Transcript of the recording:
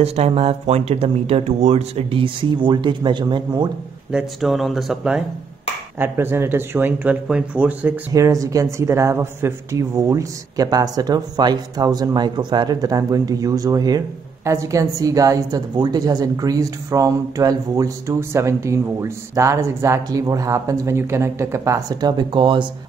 This time I have pointed the meter towards a DC voltage measurement mode. Let's turn on the supply. At present it is showing 12.46. Here as you can see that I have a 50 volts capacitor, 5000 microfarad, that I'm going to use over here. As you can see guys, that the voltage has increased from 12 volts to 17 volts. That is exactly what happens when you connect a capacitor, because